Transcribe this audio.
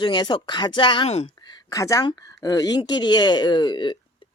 중에서 가장 인기리에.